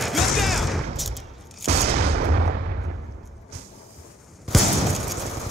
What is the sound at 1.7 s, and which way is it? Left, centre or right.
Gunshot, right.